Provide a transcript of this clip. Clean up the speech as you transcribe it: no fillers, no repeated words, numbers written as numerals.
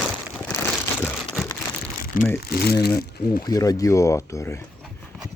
Так, ми з ними, ух, і радіатори.